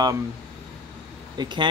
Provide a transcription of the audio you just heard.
It can.